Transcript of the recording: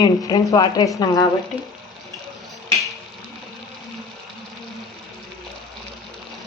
Friends, water వేసినాం కాబట్టి.